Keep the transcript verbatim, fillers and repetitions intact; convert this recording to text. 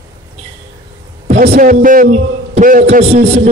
다시 한번 도약할 수 있습니다.